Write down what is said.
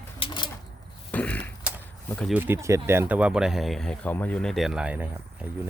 มันก็อยู่ติดเขตแดนแต่ว่าบ่ได้ให้เขามาอยู่ในแดนหลายนะครับให้อยู่